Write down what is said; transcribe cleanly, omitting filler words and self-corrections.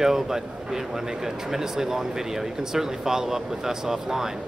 Show, but we didn't want to make a tremendously long video. You can certainly follow up with us offline.